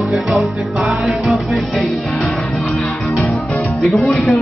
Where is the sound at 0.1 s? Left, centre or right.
Centre.